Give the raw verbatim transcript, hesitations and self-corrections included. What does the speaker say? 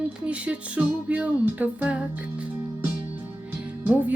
Chętnie się czubią, to fakt. Mówią.